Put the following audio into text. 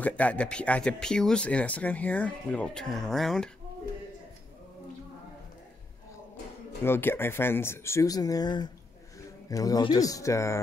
At the pews in a second here, we will turn around. We'll get my friend's shoes in there, and we'll just.